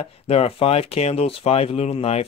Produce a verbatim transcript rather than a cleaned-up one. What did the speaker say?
There are five candles, five little knives.